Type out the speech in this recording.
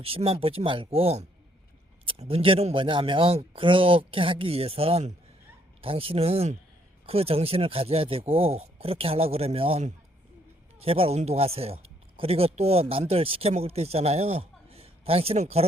욕심만 보지 말고, 문제는 뭐냐면 그렇게 하기 위해선 당신은 그 정신을 가져야 되고, 그렇게 하려고 그러면 제발 운동하세요. 그리고 또 남들 시켜 먹을 때 있잖아요. 당신은 걸어.